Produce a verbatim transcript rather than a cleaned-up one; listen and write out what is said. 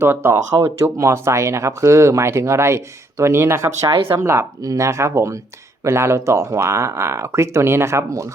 ตัวต่อเข้าจุ๊บมอไซค์นะครับ คือหมายถึงอะไรตัวนี้นะครับใช้สำหรับนะครับผมเวลาเราต่อหัว ควิกตัวนี้นะครับหมุน